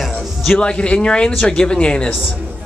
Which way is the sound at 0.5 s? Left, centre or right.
Centre.